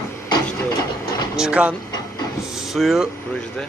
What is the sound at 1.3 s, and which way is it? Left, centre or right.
Speech, centre.